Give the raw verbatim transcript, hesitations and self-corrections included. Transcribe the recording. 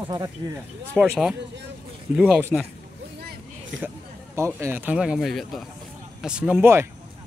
Sports ha Blue House na. Pau eh thang ra ngam mai ve to as ngam boy.